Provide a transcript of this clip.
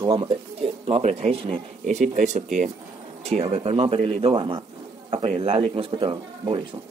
જોવા મળે છે. તો આપણે થાઇસને એસિડ કહી શકીએ છીએ. હવે ઘરમાં પડેલી દવામાં આપણે લાલ લિટમસ પત્ર બોલીશું.